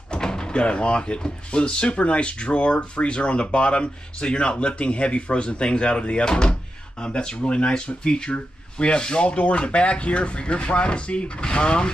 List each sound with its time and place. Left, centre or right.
0.1 s speech: left
7.4 s speech: left